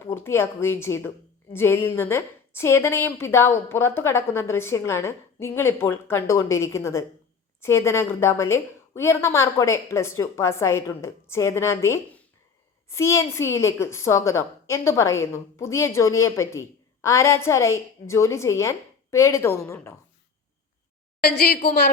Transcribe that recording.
പൂർത്തിയാക്കുകയും ചെയ്തു. ജയിലിൽ നിന്ന് ചേതനയും പിതാവും പുറത്തു കടക്കുന്ന ദൃശ്യങ്ങളാണ് നിങ്ങളിപ്പോൾ കണ്ടുകൊണ്ടിരിക്കുന്നത്. ചേതന കൃതാമല്ലിക് ഉയർന്ന മാർക്കോടെ +2 പാസ്സായിട്ടുണ്ട്. ചേതന, the CNCയിലേക്ക് സ്വാഗതം. എന്തു പറയുന്നു പുതിയ ജോലിയെപ്പറ്റി? ആരാച്ചാരായി ജോലി ചെയ്യാൻ പേടി തോന്നുന്നുണ്ടോ? സഞ്ജീവ് കുമാർ.